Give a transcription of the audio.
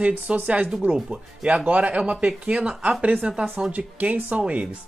Redes sociais do grupo. E agora é uma pequena apresentação de quem são eles.